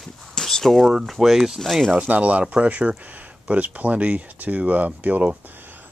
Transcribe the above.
stored ways. Now, you know, it's not a lot of pressure, but it's plenty to be able to